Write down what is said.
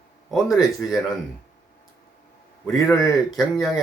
오늘의 주제는 우리를 경영에